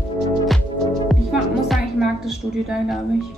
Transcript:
Ich muss sagen, ich mag das Studio da, glaube ich.